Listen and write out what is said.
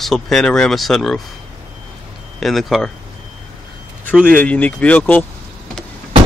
Also panorama sunroof in the car. Truly a unique vehicle.